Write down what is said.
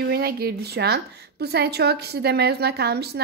Birbirine girdi şu an. Bu sene çoğu kişi de mezuna kalmış.